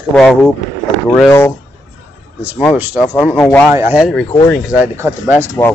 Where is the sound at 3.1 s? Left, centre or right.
Centre.